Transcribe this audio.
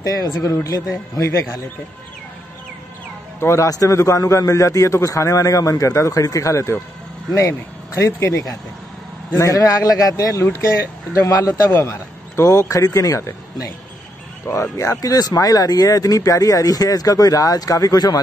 उसी को लूट लेते हैं, वहीं पे खा लेते हैं। तो रास्ते में दुकान वुकान मिल जाती है तो कुछ खाने वाने का मन करता है तो खरीद के खा लेते हो? नहीं नहीं, खरीद के नहीं खाते। जिस घर में आग लगाते हैं, लूट के जो माल होता है वो हमारा। तो खरीद के नहीं खाते? नहीं। तो अभी आपकी जो स्माइल आ रही है इतनी प्यारी आ रही है, इसका कोई राज? काफी खुश हो।